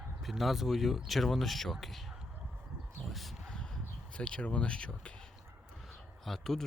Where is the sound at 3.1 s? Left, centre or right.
Centre.